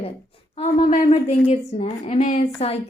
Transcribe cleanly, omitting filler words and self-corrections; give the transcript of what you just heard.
Evet. Alman Weimar dengesine emeğe saygı.